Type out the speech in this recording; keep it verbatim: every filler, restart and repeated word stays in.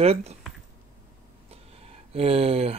Ε,